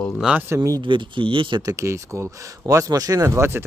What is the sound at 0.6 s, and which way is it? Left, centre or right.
Speech, right.